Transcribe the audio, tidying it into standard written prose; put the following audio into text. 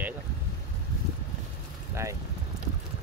Dễ lắm. Đây.